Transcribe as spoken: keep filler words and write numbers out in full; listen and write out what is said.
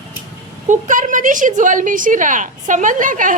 Cooker मध्ये शिजवाल मी शिरा, समजला का?